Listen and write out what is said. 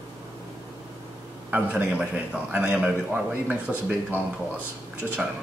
I'm trying to get my train of thought. I know you might be, all right, why you make such a big long pause? Just trying to